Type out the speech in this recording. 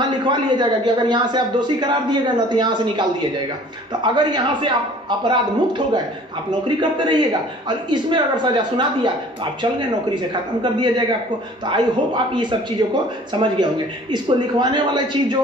लिखवा लिया जाएगा कि अगर यहाँ से आप दोषी करार दिए गए ना तो यहाँ से निकाल दिया जाएगा। तो अगर यहाँ से आप अपराध मुक्त हो गए तो आप नौकरी करते रहिएगा, और इसमें अगर सजा सुना दिया तो आप चल गए, नौकरी से खत्म कर दिया जाएगा आपको। तो I hope आप ये सब चीज़ों को समझ गए होंगे। इसको लिखवाने वाला चीज़ जो।